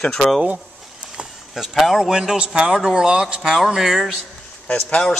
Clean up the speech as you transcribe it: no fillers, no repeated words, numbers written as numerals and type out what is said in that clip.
Control, has power windows, power door locks, power mirrors, has power